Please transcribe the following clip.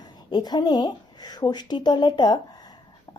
এখানে ষষ্ঠীতলাটা।